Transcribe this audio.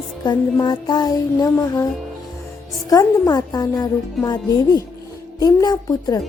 સ્કંદ માતાય નમઃ. સ્કંદ માતાના રૂપમાં દેવી તેમના પુત્ર.